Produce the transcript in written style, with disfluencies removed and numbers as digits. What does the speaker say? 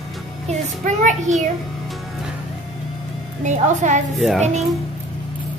He has a spring right here. And he also has a spinning.